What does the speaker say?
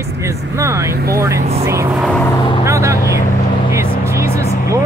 Is my Lord and Savior. How about you? Is Jesus your